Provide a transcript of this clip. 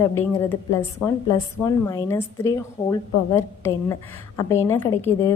அப்படிங்கிறது plus 1 plus 1 minus 3 whole power 10. அப்போ என்ன கிடைக்கிது?